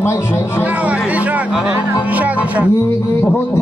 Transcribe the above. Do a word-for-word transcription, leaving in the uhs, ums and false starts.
फरमाइश है, ये बहुत।